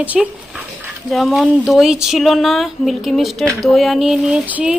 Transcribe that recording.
যেমন দই ছিল না, মিল্কি মিস্টের দই আনিয়ে নিয়েছি।